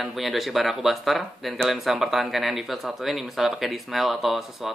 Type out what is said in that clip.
Punya Doshibaraku Buster dan kalian bisa mempertahankan yang di field satu ini, misalnya pakai Dismel atau sesuatu.